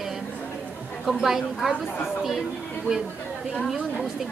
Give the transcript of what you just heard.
Combining carbocysteine with the immune boosting